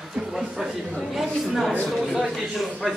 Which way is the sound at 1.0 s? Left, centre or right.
Centre.